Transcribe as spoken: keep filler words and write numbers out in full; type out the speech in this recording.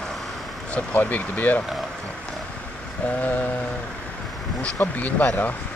Så et par bygdebyer, da. Ja. Eh, hvor skal byen være?